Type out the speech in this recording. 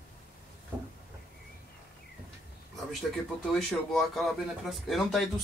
Abych taky potřebuji šroubovák, ale aby nepraskl. Jenom tady tu.